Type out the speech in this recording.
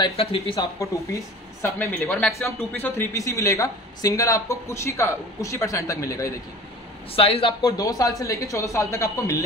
Type का 3 piece आपको 2 piece सब में मिलेगा और मैक्सिमम 2 पीस और 3 पीस ही मिलेगा। सिंगल आपको कुछ ही परसेंट तक मिलेगा। ये देखिए साइज आपको 2 साल से लेकर 14 साल तक आपको मिलने।